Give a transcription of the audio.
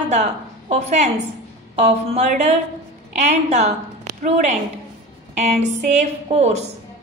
The offense of murder and the prudent and safe course.